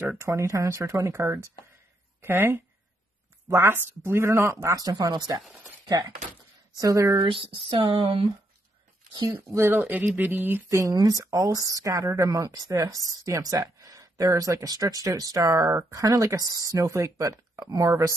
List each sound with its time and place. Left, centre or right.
0.2 s speech: right
4.7 s speech: right
5.9 s speech: right
6.7 s speech: right
9.5 s speech: right
10.7 s speech: right